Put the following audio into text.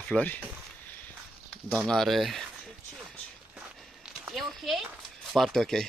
Flori. Doamna are... E ok? Foarte ok.